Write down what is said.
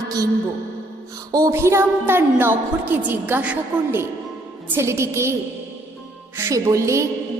কিনব। অভিরাম তার নফরকে জিজ্ঞাসা করলে, ছেলেটি কে? সে বললে,